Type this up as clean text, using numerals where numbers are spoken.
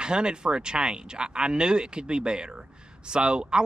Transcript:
Hunted for a change. I knew it could be better. So I